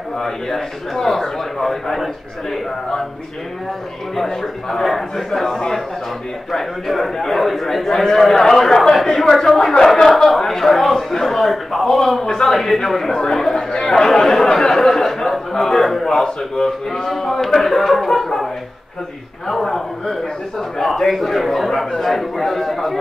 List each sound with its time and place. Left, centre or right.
0.2 s a man's voice: centre
4.1 s a man's voice: centre
13.6 s chatter: centre
14.0 s a sound: centre
16.6 s a man's voice: centre